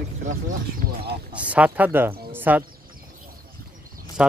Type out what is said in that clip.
Сатада сат.